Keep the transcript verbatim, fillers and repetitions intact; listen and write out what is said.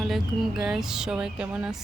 আলাইকুম গাইস, সবাই কেমন আছেন?